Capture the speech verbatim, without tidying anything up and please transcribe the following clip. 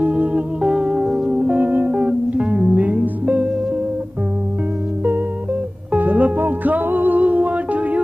Do you miss me? Telephone call, what do you